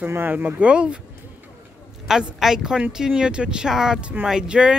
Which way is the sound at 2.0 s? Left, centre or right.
Centre.